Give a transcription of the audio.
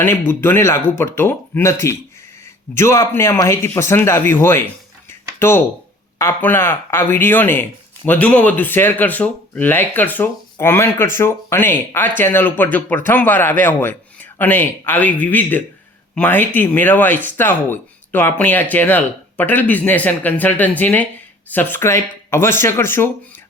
અને બુદ્ધોને લાગુ પડતો નથી. જો આપને આ માહિતી પસંદ આવી હોય તો આપણા આ વિડીયોને વધુમાં વધુ શેર કરશો, લાઈક કરશો, કોમેન્ટ કરશો અને આ ચેનલ ઉપર જો પ્રથમવાર આવ્યા હોય અને આવી વિવિધ માહિતી મેળવવા ઈચ્છતા હોય તો આપણી આ channel Patel business and કન્સલ્ટન્સીને subscribe અવશ્ય કરશો.